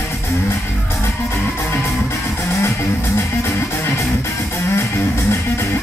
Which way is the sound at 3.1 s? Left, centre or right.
Left.